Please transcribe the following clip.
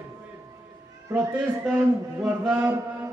Protestan guardar.